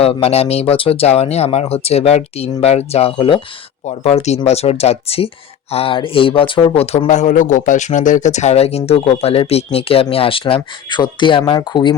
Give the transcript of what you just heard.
মানে আমি এই বছর যাওয়া নিয়ে আমার হচ্ছে এবার তিনবার যাওয়া হলো, পরপর 3 বছর যাচ্ছি। আর এই বছর প্রথমবার হলো গোপাল সোনাদেরকে ছাড়াই কিন্তু গোপালের পিকনিকে আমি আসলাম। সত্যি আমার খুবই।